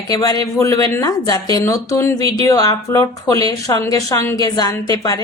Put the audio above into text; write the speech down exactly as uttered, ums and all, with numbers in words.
একেবারে ভুলবেন না, যাতে নতুন ভিডিও আপলোড হলে সঙ্গে সঙ্গে জানতে পারে।